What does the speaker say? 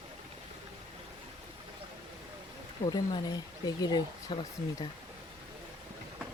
오랜만에 메기를 잡았습니다.